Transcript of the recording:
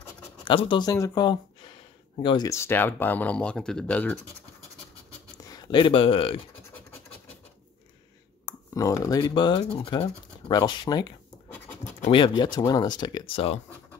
That's what those things are called. I always get stabbed by them when I'm walking through the desert. Ladybug. No other ladybug. Okay. Rattlesnake. And we have yet to win on this ticket, so.